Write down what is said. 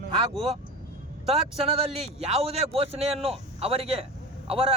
ಹಾಗೂ ತಕ್ಷಣದಲ್ಲಿ ಯಾವುದೇ ಘೋಷಣೆಯನ್ನು ಅವರಿಗೆ ಅವರ.